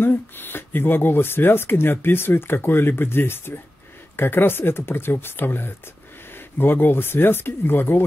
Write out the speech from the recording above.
И глаголы связка не описывают какое-либо действие. Как раз это противопоставляется. Глаголы связки и глаголы.